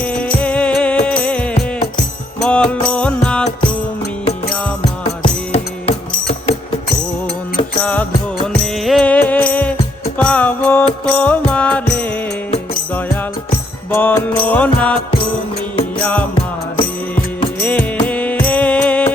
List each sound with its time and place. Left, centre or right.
0.0 s music: centre
4.8 s music: left
7.8 s music: centre
13.9 s music: centre
16.0 s music: centre
17.6 s music: centre